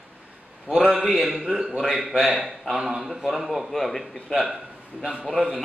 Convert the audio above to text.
புறகு என்று உரைப்ப, அவனை வந்து புறம்போக்கு அப்படின்னு திட்டார். இதுதான் புறகுன்னா.